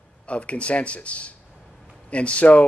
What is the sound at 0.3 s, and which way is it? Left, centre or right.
Speech, left.